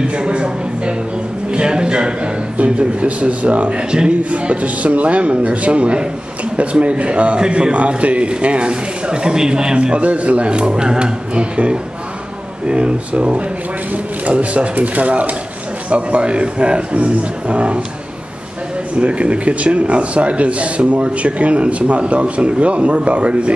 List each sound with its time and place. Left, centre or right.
0.1 s a man's voice: right
18.9 s a man's voice: right